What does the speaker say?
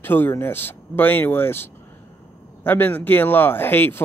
Peculiarness. But anyways, I've been getting a lot of hate from